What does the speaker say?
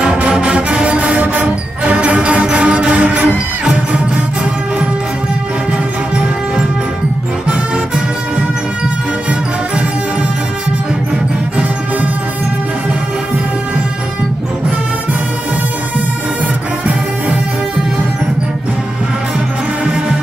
(no speech)